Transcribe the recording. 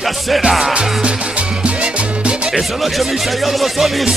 Casera. Esa noche, mis allegados los Sonis.